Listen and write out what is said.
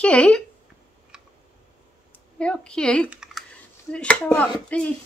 Cute. Real cute. Does it show up the...